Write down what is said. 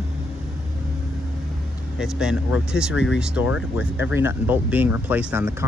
It's been rotisserie restored with every nut and bolt being replaced on the car.